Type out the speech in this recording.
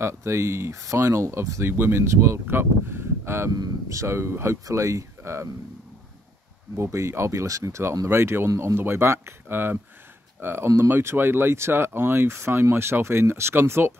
At the final of the Women's World Cup. So hopefully I'll be listening to that on the radio on the way back. On the motorway later, I find myself in Scunthorpe.